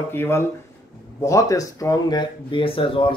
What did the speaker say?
केवल बहुत strong bases और।